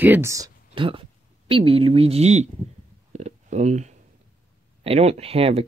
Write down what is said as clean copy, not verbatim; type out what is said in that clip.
Kids! Baby Luigi! I don't have a